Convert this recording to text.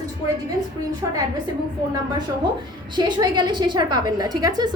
করে দিবেন, screenshot, address এবং ফোন নাম্বার সহ। শেষ হয়ে গেলে শেষ, আর পাবেন না, ঠিক আছে?